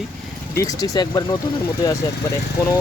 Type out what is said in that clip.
Disk tricks একবারে নতুনের মতোই আছে, একবারে কোনো।